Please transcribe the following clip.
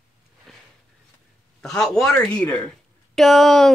The hot water heater. Don't.